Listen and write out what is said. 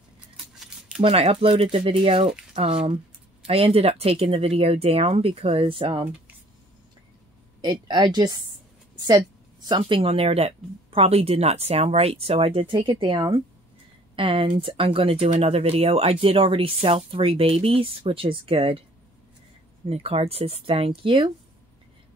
When I uploaded the video, I ended up taking the video down because I just said something on there that probably did not sound right. So I did take it down, and I'm going to do another video. I did already sell 3 babies, which is good. And the card says thank you.